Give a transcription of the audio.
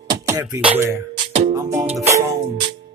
Everywhere. I'm on the phone.